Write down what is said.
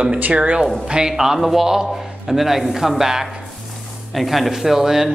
Material, the paint on the wall, and then I can come back and kind of fill in.